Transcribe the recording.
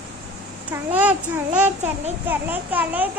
ଚଲେ ଚଲେ ଚଲେ ଚଲେ ଚଲେ।